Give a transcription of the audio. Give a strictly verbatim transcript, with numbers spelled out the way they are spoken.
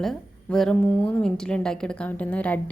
വെറും മൂന്ന് മിനിറ്റിൽ ഉണ്ടാക്കിയെടുക്കാൻ പറ്റുന്ന ഒരു.